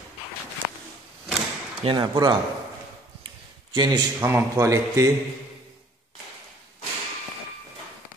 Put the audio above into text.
Yenə bura geniş hamam tualetdir.